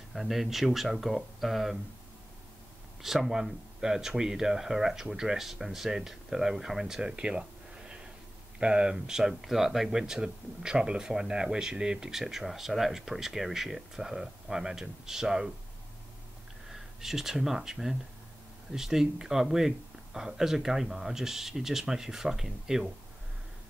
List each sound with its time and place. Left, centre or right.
0.1 s speech: centre
3.0 s speech: centre
8.9 s speech: centre
16.7 s speech: centre